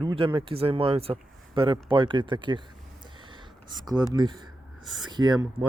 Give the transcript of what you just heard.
Людям, які займаються перепайкою таких складних схем.